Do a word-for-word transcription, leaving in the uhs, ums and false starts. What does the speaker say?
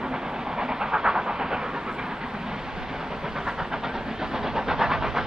(no speech)